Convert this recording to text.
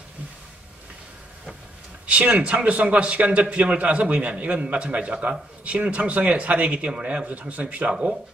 시는 창조성과 시간적 필요를 떠나서 무의미하며, 이건 마찬가지죠. 아까 시는 창조성의 사례이기 때문에 무슨 창조성이 필요하고.